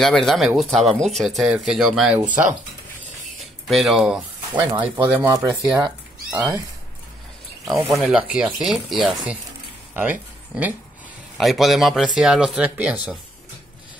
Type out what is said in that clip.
La verdad me gustaba mucho, este es el que yo más he usado. Pero bueno, ahí podemos apreciar. A ver, vamos a ponerlo aquí así y así. A ver, ¿ve? Ahí podemos apreciar los tres piensos.